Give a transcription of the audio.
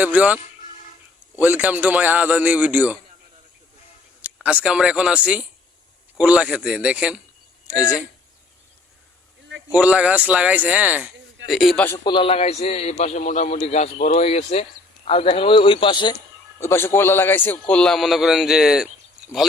Everyone, welcome to my another new video. আজকে আমরা এখন আছি করলা খেতে। দেখেন এই যে করলা গাছ লাগাইছে, হ্যাঁ, এই পাশে করলা লাগাইছে, এই পাশে মোটামুটি গাছ বড় হয়ে গেছে। আর দেখেন ওই পাশে করলা লাগাইছে, করলা মনে করেন যে ভালো।